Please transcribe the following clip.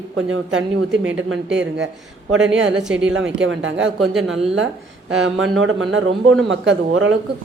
கொஞ்சம் தண்ணி ஊற்றி மெயின்டைன் பண்ணிட்டே இருங்க. உடனே அதில் செடியெல்லாம் வைக்க வேண்டாங்க. அது கொஞ்சம் நல்லா மண்ணோட மண்ணாக ரொம்ப ஒன்றும் மக்காது, ஓரளவுக்கு.